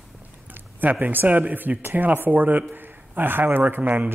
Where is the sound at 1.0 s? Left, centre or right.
Right.